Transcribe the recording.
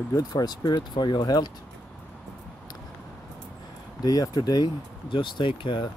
Good for your spirit, for your health. Day after day, just take